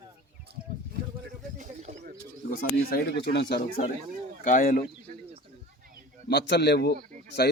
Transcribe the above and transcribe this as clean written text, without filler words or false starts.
ఒకసారి ఈ సైడ్కు చూడండి సార్, ఒకసారి కాయలు మచ్చలు లేవు. సైజు.